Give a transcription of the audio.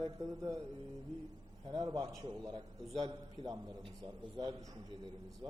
Alakalı da bir Fenerbahçe olarak özel planlarımız var, özel düşüncelerimiz var.